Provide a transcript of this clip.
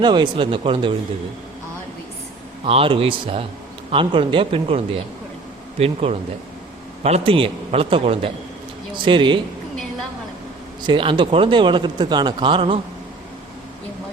என்ன வயசில் இந்த குழந்தை விழுந்தது? 6 வயசு. 6 வயசா? ஆண் குழந்தையா பெண் குழந்தையா? பெண் குழந்தை. வளர்த்தீங்க, வளர்த்த குழந்தை. சரி. மேலாக வளர்த்தேன். சரி, அந்த குழந்தைய வளர்க்குறதுக்கான காரணம்? என்.